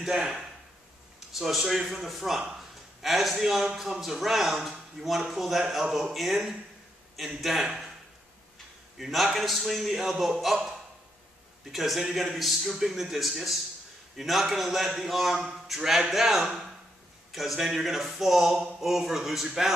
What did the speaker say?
Down. So I'll show you from the front. As the arm comes around, you want to pull that elbow in and down. You're not going to swing the elbow up because then you're going to be scooping the discus. You're not going to let the arm drag down because then you're going to fall over, lose your balance.